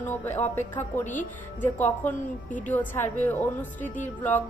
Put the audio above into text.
অপেক্ষা করি যে কখন ভিডিও ছাড়বে। অনুশ্রীদির ব্লগ।